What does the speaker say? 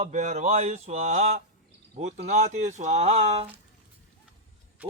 ભૈરવાય સ્વાહા, ભૂતનાથી સ્વાહા.